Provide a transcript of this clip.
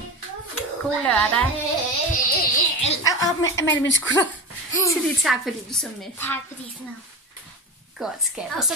God lørdag. Au, au, med min skulder. Sig lige tak, fordi du så med. Tak fordi I så med. Godt, skat. Og så.